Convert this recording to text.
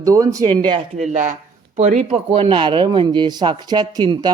दोन शेंडे असलेला परिपक्व नारळ म्हणजे साक्षात चिंता.